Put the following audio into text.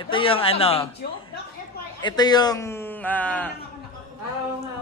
Ito yung ano. Ito yung